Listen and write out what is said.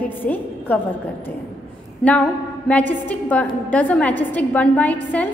से कवर करते हैं। Now matchstick, does a matchstick burn by itself?